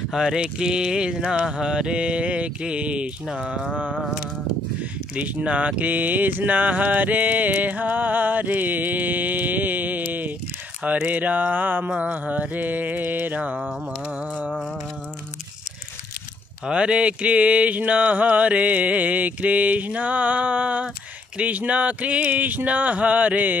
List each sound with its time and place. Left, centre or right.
0.1 s speech: centre
0.4 s mantra: centre
3.7 s humming: left
5.1 s speech: right
16.6 s mantra: right
21.4 s speech: right